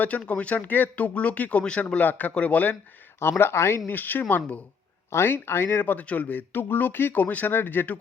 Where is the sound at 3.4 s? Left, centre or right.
Left.